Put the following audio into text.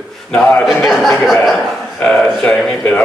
No, I didn't even think about it, Jamie, but